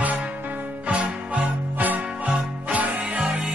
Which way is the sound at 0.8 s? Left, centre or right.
Right.